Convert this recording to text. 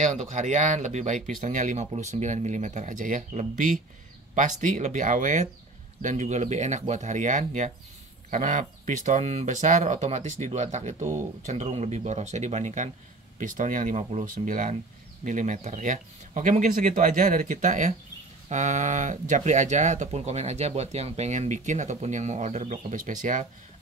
Untuk harian lebih baik pistonnya 59 mm aja ya. Lebih pasti, lebih awet dan juga lebih enak buat harian ya. Karena piston besar otomatis di dua tak itu cenderung lebih boros ya dibandingkan piston yang 59 mm ya. Oke, mungkin segitu aja dari kita ya. Japri aja ataupun komen aja buat yang pengen bikin ataupun yang mau order blok OB spesial.